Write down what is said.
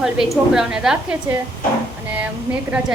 બે છોકરાઓને રાખે છે અને મેઘરાજા.